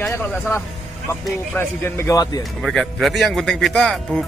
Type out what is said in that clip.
Kalau nggak salah waktu Presiden Megawati ya. Berarti yang gunting pita Bu.